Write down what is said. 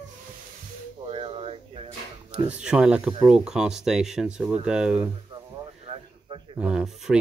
Let's try like a broadcast station. So we'll go